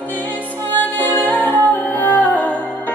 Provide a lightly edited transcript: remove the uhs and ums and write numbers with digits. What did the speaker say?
This will I give it all up.